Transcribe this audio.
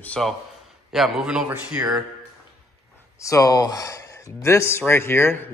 So yeah, moving over here. So this right here,